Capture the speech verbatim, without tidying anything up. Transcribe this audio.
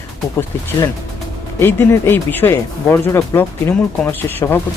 উপস্থিত ছিলেন। এই দিনের এই বিষয়ে বড়জোড়া ব্লক তৃণমূল কংগ্রেসের সভাপতি।